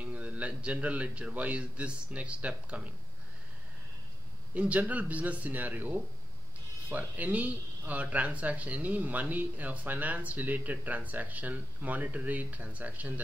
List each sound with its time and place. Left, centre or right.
0.0 s speech: right
4.6 s speech: right